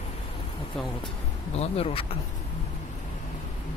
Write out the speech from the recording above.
Вот там вот была дорожка.